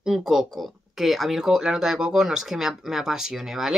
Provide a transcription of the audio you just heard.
Un coco, que a mí la nota de coco no es que me apasione, ¿vale?